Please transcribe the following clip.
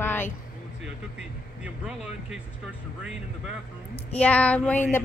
Bye. Well, let's see. I took the umbrella in case it starts to rain in the bathroom. Yeah, rain in the